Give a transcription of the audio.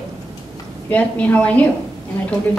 She asked me how I knew, and I told her.